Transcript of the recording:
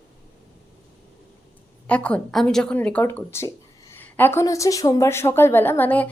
এখন আমি যখন রেকর্ড করছি, এখন হচ্ছে সোমবার সকালবেলা, মানে।